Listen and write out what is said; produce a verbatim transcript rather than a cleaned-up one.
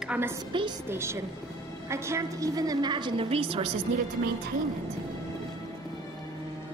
On a space station. I can't even imagine the resources needed to maintain it.